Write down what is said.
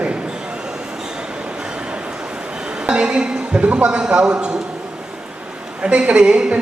అనేది తెలుగు పదం కావచ్చు. అంటే ఇక్కడ ఏంటంటే